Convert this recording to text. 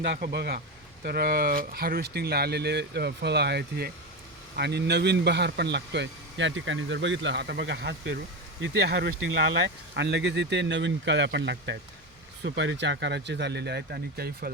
दाखव बघा, तर हार्वेस्टिंगला आलेले फळं आहेत हे आणि नवीन बहार पण लागतोय या ठिकाणी. जर बघितलं आता बघा, हाच पेरू इथे हार्वेस्टिंगला आलाय आणि लगेच इथे नवीन कळ्या पण लागत आहेत. सुपारीच्या आकाराचे झालेले आहेत आणि काही फळं.